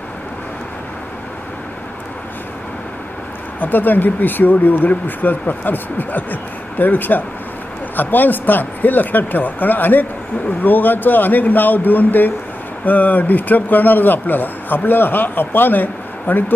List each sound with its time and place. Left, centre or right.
3.6 s speech: left